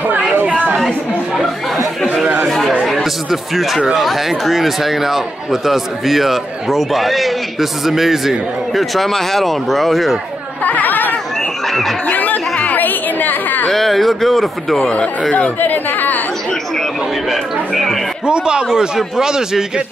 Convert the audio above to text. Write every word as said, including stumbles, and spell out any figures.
Oh my gosh. This is the future. Hank Green is hanging out with us via robot. This is amazing. Here, try my hat on, bro. Here. You look great in that hat. Yeah, you look good with a fedora. There you go. So good in the hat. Robot Wars, your brother's here. You can.